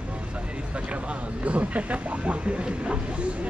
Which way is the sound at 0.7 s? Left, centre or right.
Right.